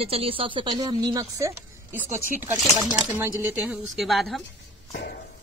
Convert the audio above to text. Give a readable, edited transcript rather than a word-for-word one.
चलिए सबसे पहले हम नीमक से इसको छीट करके बढ़िया से मांज लेते हैं। उसके बाद हम।